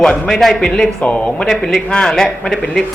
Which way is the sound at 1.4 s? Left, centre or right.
Centre.